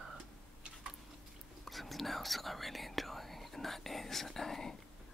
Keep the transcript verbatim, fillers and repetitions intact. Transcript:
Something else that I really enjoy, and that is a.